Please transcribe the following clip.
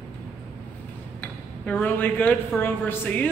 They're really good for overseas.